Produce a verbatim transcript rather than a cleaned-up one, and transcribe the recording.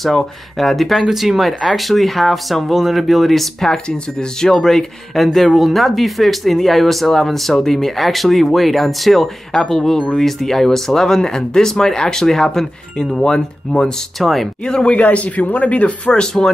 So uh, the Pangu team might actually have some vulnerabilities packed into this jailbreak, and they will not be fixed in the i O S eleven, so they may actually wait until Apple will release the i O S eleven, and this might actually happen in one month's time. Either way, guys, if you want to be the first one